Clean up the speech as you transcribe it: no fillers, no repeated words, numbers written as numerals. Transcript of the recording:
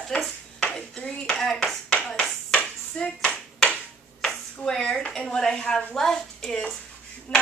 This by 3x plus 6 squared, and what I have left is